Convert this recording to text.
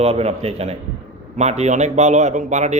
পারবেন আপনি এখানে। মাটি অনেক ভালো এবং ভাড়াটি।